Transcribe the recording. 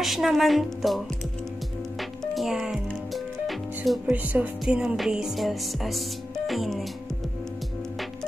Brush naman to. Yan. Super soft din ang bristles, as in.